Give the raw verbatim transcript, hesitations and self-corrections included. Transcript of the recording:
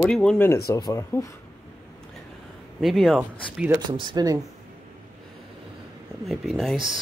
forty-one minutes so far. Oof. Maybe I'll speed up some spinning. That might be nice.